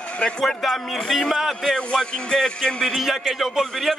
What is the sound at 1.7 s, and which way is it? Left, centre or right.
A man's voice, centre.